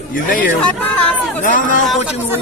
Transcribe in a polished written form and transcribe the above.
E vem eu. Não, continue.